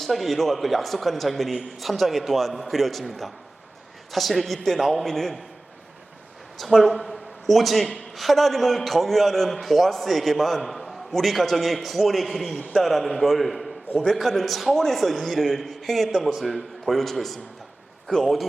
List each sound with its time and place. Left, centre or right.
0.0 s a man's voice: centre
6.6 s a man's voice: centre